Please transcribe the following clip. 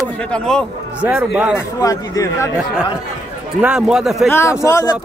Você tá novo? Zero bala. Abençoado de Deus, tá abençoado. Na moda feito calça top.